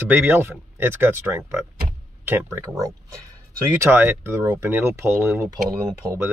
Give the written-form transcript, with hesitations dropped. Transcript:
It's a baby elephant. It's got strength, but can't break a rope. So you tie it to the rope and it'll pull and it'll pull and it'll pull, but